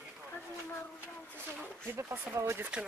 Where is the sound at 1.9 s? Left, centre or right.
Right.